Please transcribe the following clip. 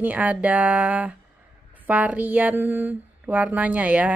Ini ada varian warnanya ya.